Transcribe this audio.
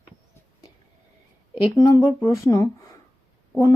1 নম্বর প্রশ্ন, কোন